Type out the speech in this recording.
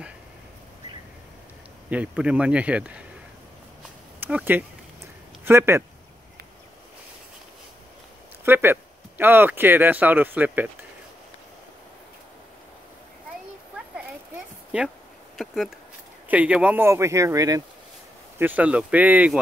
Yeah, you put them on your head. Okay. Flip it. Flip it. Okay, that's how to flip it. How do you flip it like this? Yeah, look good. Okay, you get one more over here, Raiden. This one look big one.